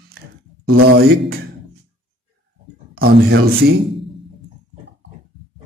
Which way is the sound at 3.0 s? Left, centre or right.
Right.